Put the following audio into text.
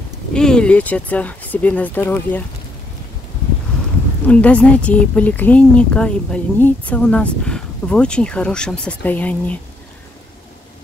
И лечатся себе на здоровье. Да, знаете, и поликлиника, и больница у нас в очень хорошем состоянии.